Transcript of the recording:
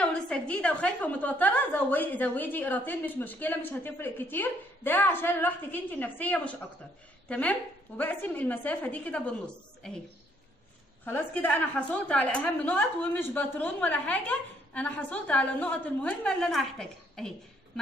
ولسه جديدة وخايفة ومتوتره، زودي قراطين مش مشكلة، مش هتفرق كتير، ده عشان راحتك انت النفسية مش أكتر. تمام. وبقسم المسافة دي كده بالنص اهي. خلاص كده أنا حصلت على اهم نقط، ومش باترون ولا حاجة، أنا حصلت على النقط المهمة اللي أنا هحتاجها اهي.